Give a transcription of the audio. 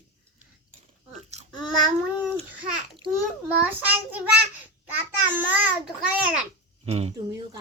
মামুন, তুমি বসাই দিবা, টাটা, মই দোকানে যাম। তুমিও।